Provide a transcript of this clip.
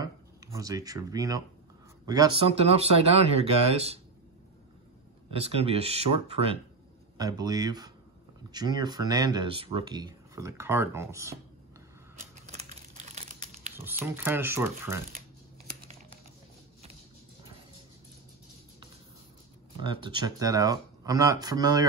Jose Trevino. We got something upside down here, guys. It's going to be a short print, I believe. Junior Fernandez rookie for the Cardinals. So some kind of short print. I'll have to check that out. I'm not familiar.